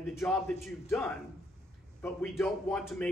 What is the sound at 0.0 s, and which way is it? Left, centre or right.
A man's voice, centre.